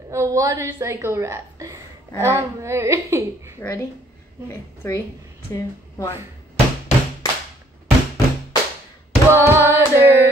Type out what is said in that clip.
A water cycle rap. All right. All right. You ready? Okay, 3, 2, 1. Water.